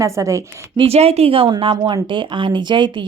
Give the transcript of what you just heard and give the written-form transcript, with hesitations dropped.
సరే నిజాయితీగా ఉన్నాము అంటే ఆ నిజాయితీ.